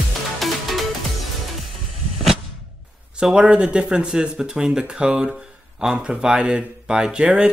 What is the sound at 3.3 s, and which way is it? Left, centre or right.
Speech, right.